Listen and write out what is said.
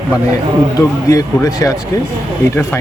মানে উদ্যোগ দিয়ে করেছে আজকে এইটার।